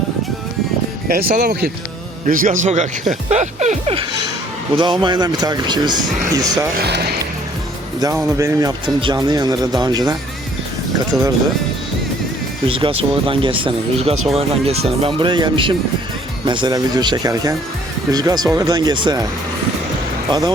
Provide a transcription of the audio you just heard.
El salla bakayım. Rüzgar Sokak. Bu da Almanya'dan bir takipçimiz İsa. Daha onu benim yaptığım canlı yayınlara daha önceden katılırdı. Rüzgar Sokak'tan geçsene, Rüzgar Sokak'tan geçsene. Ben buraya gelmişim mesela video çekerken. Rüzgar Sokak'tan geçsene. Adam.